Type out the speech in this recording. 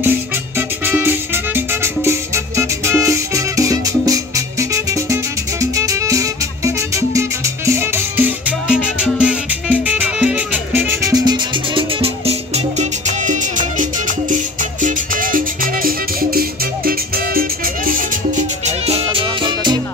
Ahí está saludando a Albertina.